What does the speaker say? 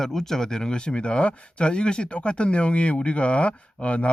우자가 되는 것입니다. 자, 이것이 똑같은 내용이 우리가